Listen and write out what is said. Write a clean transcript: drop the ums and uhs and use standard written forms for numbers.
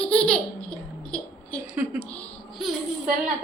चल ना.